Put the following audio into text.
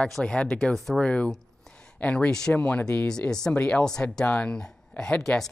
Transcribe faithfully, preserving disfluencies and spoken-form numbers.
Actually had to go through and re-shim one of these is somebody else had done a head gasket.